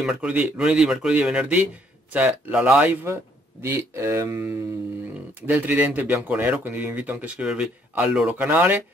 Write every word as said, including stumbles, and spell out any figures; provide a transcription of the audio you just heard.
Mercoledì, lunedì, mercoledì e venerdì c'è la live di, ehm, del Tridente Bianconero, quindi vi invito anche a iscrivervi al loro canale.